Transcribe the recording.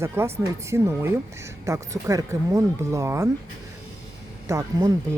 За класною ціною. Так, цукерки Монблан. Так, Монблан.